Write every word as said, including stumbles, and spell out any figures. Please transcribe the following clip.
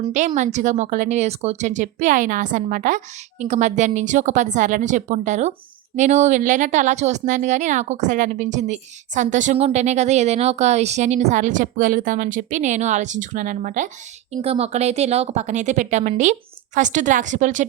ఉంటే మంచిగా మొక్కలన్నీ వేసుకోవచ్చు అని చెప్పి ఆయన ఆశ అనమాట. ఇంకా మధ్యాహ్నం నుంచి ఒక పది సార్లు చెప్పుంటారు. నేను వినలేనట్టు అలా చూస్తున్నాను, కానీ నాకు ఒకసారి అనిపించింది సంతోషంగా ఉంటేనే కదా ఏదైనా ఒక విషయాన్ని ఇన్నిసార్లు చెప్పగలుగుతామని చెప్పి నేను ఆలోచించుకున్నాను అనమాట. ఇంకా మొక్కలైతే ఇలా ఒక పక్కనైతే పెట్టామండి. ఫస్ట్ ద్రాక్ష పళ్ళ చెట్టు.